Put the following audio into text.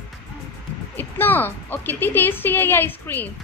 इतना? और कितनी टेस्टी है ये आइसक्रीम।